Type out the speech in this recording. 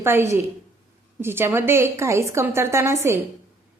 पाहिजे, जिच्यामध्ये काहीच कमतरता नसेल.